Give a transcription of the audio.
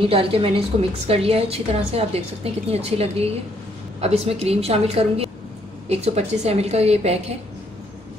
डाल के मैंने इसको मिक्स कर लिया है अच्छी तरह से। आप देख सकते हैं कितनी अच्छी लग रही है। अब इसमें क्रीम शामिल करूँगी। 125 ml का ये पैक है।